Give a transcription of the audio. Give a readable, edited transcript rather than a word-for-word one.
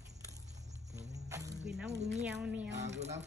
Vì nó một nheo neo.